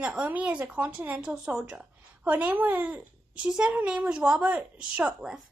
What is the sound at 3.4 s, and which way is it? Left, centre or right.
A woman's voice, centre.